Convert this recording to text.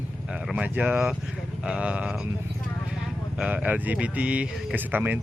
Remaja, LGBT, kesihatan mental.